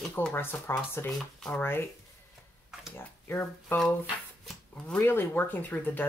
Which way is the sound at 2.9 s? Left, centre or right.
Left.